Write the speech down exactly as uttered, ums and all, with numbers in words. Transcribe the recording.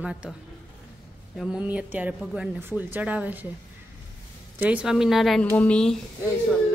તો જો મમ્મી અત્યારે ભગવાનને ફૂલ ચડાવે છે. જય સ્વામિનારાયણ મમ્મી. જય.